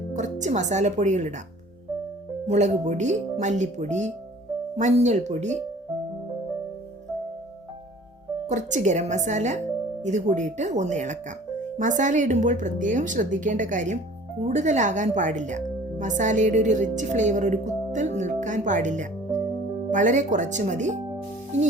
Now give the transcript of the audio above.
കുറച്ച് മസാലപ്പൊടികളിടാം. മുളക് പൊടി, മല്ലിപ്പൊടി, മഞ്ഞൾപ്പൊടി, കുറച്ച് ഗരം മസാല, ഇത് കൂടിയിട്ട് ഒന്ന് ഇളക്കാം. മസാല ഇടുമ്പോൾ പ്രത്യേകം ശ്രദ്ധിക്കേണ്ട കാര്യം, കൂടുതലാകാൻ പാടില്ല. മസാലയുടെ ഒരു റിച്ച് ഫ്ലേവർ, ഒരു കുത്തൽ നിൽക്കാൻ പാടില്ല. വളരെ കുറച്ച് മതി. ഇനി